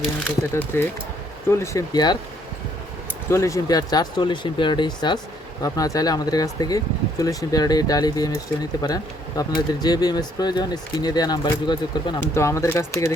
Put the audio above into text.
BMS, সেটা হচ্ছে 40 ampere, 40 ampere charge, 40 ampere discharge. তো আপনারা চাইলে আমাদের কাছ থেকে 40 এম্পিয়ার এই ডালি বিএমএসটিও নিতে পারেন। তো আপনাদের যে বিএমএস প্রয়োজন, স্ক্রিনে দেওয়া নাম্বারে যোগাযোগ করবেন। তো আমাদের কাছ থেকে।